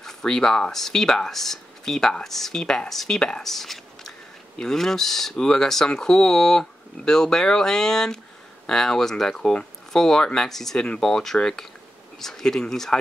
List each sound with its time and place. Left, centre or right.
0.0 s speech: centre
3.4 s a sound: centre
4.6 s speech: centre